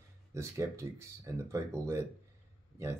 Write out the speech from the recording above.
The skeptics and the people that, you know,